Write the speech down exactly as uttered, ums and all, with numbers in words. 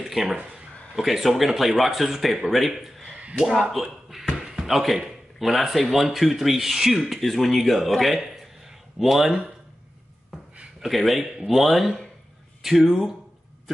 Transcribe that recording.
The camera. Okay, so we're gonna play rock, scissors, paper. Ready? One, okay, when I say one, two, three, shoot is when you go, okay? One, okay, ready? One, two,